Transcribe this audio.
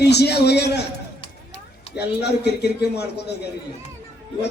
ಡಿಸಿಯಾಗ ಹೋಗ್ಯಾರ. ಎಲ್ಲಾರು ಕಿರಿಕಿರಿಕಿ ಮಾಡ್ಕೊಂಡ್ ಹೋಗ್ಯಾರ ಇಲ್ಲಿ. ಇವತ್ತು.